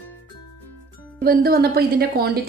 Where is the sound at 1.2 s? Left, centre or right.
Right.